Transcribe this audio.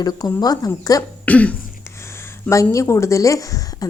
എടുക്കുമ്പോൾ നമുക്ക് ഭംഗി കൂടുതൽ.